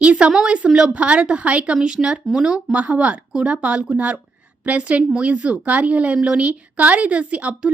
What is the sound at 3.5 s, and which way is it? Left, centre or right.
A woman's voice, right.